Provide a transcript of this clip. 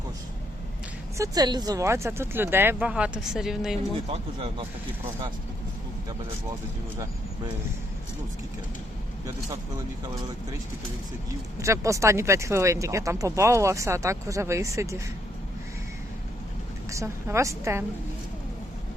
Також. Соціалізуватися, тут людей багато все рівно йому. Він і так уже у нас такий прогрес, тут хоча б не злазить, він уже ми, ну скільки, 50 хвилин їхали в електричці, то він сидів. Вже останні 5 хвилин тільки там побалувався, а так вже висидів. Так що ростем.